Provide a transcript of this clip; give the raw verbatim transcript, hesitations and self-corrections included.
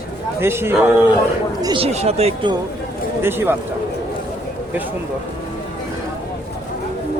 দেশি, দেশির সাথে একটু দেশি বাচ্চা, বেশ সুন্দর।